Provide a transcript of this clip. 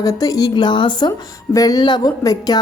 ഈ ഗ്ലാസും വെള്ളവും വെക്കാം.